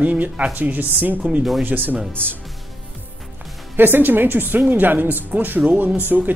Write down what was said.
Anime atinge 5 milhões de assinantes. Recentemente, o streaming de animes Crunchyroll anunciou que